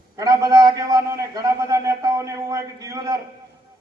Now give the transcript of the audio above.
ઘણા બધા આગેવાનોને, ઘણા બધા નેતાઓને એવું હોય કે દિયોદર.